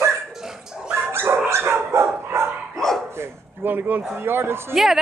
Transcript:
Okay. You want to go into the yard and see? Yeah,